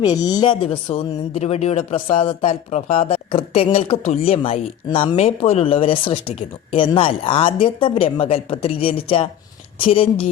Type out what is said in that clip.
എല്ലാ ദിവസവും നിന്തിരുവടിയുടെ പ്രസാദത്താൽ പ്രഭാത കൃത്യങ്ങൾക്ക് തുല്യമായി നമ്മെപ്പോലുള്ളവരെ സൃഷ്ടിക്കുന്നു. എന്നാൽ ആദ്യത്തെ ബ്രഹ്മകൽപ്പത്തിൽ ജനിച്ച ചിരഞ്ജീവി.